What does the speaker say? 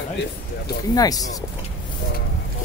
Looking nice.